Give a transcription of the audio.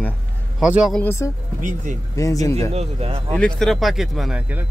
Hozir yoqilg'isi? Benzin. Benzinda. Benzinni o'zida. Elektropaket mana akalar.